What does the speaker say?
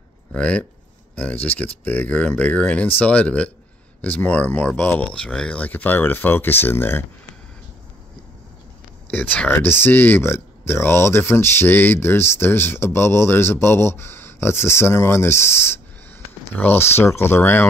Right? And it just gets bigger and bigger, and inside of it is more and more bubbles, right? Like if I were to focus in there, it's hard to see, but they're all different shade. There's a bubble, there's a bubble. That's the center one. They're all circled around.